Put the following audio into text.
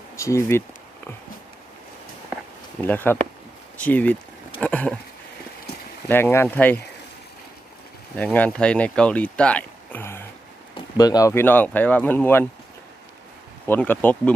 ชีวิต นี่แหละครับ ชีวิต แรงงานไทย แรงงานไทยในเกาหลีใต้ เบิ่งเอาพี่น้องไผว่ามันม่วน ฝนก็ตกบึม